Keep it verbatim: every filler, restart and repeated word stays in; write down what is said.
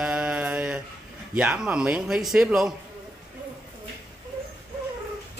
Giảm mà miễn phí ship luôn.